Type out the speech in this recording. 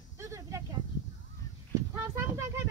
Dur dur bir dakika. Tamam sen buradan kay.